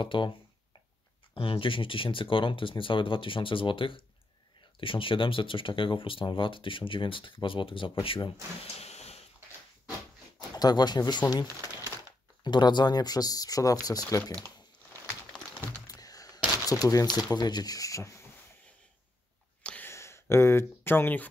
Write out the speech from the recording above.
To 10 tysięcy koron, to jest niecałe 2000 zł. 1700, coś takiego, plus tam VAT, 1900 chyba złotych zapłaciłem. Tak właśnie wyszło mi doradzanie przez sprzedawcę w sklepie. Co tu więcej powiedzieć jeszcze? Ciągnik w